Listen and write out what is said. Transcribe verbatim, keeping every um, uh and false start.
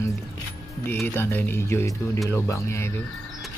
Ditandain hijau itu di lubangnya itu.